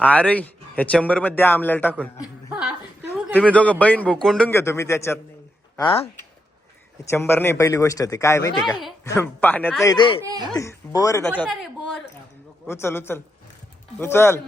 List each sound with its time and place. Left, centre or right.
0.0 s speech: centre
2.5 s a sound: centre
3.3 s speech: centre
7.1 s a man's voice: centre